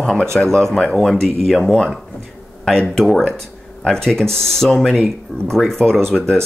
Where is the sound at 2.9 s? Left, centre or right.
Centre.